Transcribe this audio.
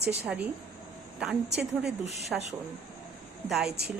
শাড়ি টানছে ধরে দুঃশাসন, দায় ছিল।